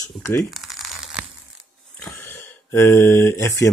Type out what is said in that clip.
Ok? FM.